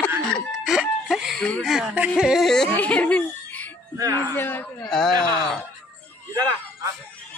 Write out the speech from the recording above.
हाँ।